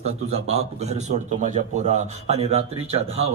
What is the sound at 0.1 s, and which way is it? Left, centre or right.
Speech, right.